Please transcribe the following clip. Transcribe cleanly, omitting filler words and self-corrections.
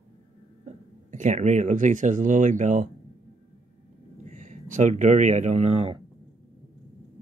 I can't read it. Looks like it says Lilybelle. So dirty, I don't know.